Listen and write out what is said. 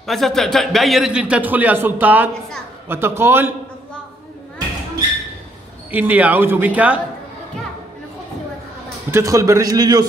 ماذا بأي رجل تدخل يا سلطان؟ وتقول اللهم إني أعوذ بك من الخبث والخبائث. وتدخل بالرجل اليسرى.